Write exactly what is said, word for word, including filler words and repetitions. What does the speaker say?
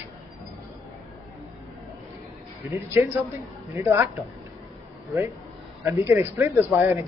You need to change something, you need to act on it, right? And we can explain this via an